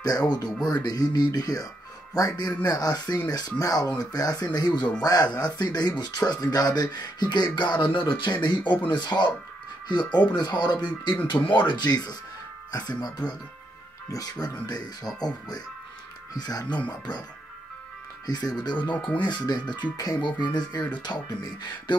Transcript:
That was the word that he needed to hear. Right then and there, I seen that smile on his face. I seen that he was arising. I seen that he was trusting God, that he gave God another chance, that he opened his heart. He opened his heart up even to more to Jesus. I said, my brother, your struggling days are over with. He said, I know, my brother. He said, well, there was no coincidence that you came over here in this area to talk to me. There